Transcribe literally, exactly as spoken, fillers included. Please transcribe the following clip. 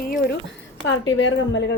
ഈ ഒരു party wear കമ്മലുകൾ.